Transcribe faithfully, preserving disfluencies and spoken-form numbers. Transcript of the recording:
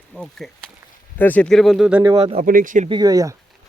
Okay. तर शेतकरी बंधू, धन्यवाद. आपण एक सेल्फी घेऊया या.